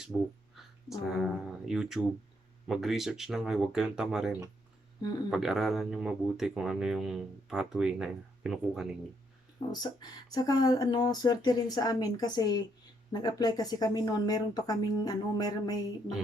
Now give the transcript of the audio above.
Facebook, sa YouTube. Mag-research lang kayo, huwag kayong tamarin. Pag-aralan nyo mabuti kung ano yung pathway na kinukuha ninyo. Oh, saka ano, swerte rin sa amin kasi nag-apply kasi kami noon, meron pa kaming ano, meron may mga